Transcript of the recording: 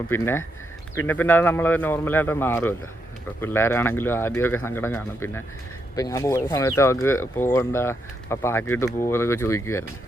പിന്നെ പിന്നെ പിന്നെ അത് നമ്മൾ നോർമലായിട്ട് മാറുമല്ലോ. ഇപ്പോൾ പിള്ളേരാണെങ്കിലും ആദ്യമൊക്കെ സങ്കടം കാണും. പിന്നെ ഇപ്പം ഞാൻ പോയ സമയത്ത് അവൾക്ക് പോകണ്ട, അപ്പം ആക്കിയിട്ട് പോകുമെന്നൊക്കെ ചോദിക്കുമായിരുന്നു.